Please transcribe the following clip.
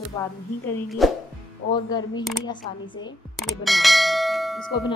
बर्बाद नहीं करेंगे और घर में ही आसानी से ये बना। इसको बना।